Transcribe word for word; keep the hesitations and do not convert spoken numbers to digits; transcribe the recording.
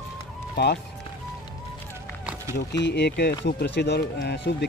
पास, जो कि एक सुप्रसिद्ध और सुविख्यात।